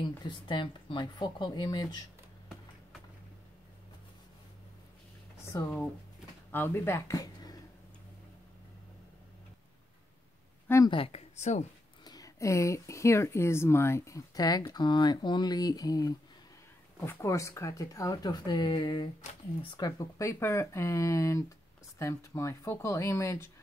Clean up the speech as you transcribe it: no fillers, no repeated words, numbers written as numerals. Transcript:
To stamp my focal image. So I'll be back. I'm back. So here is my tag. I only, of course, cut it out of the scrapbook paper and stamped my focal image.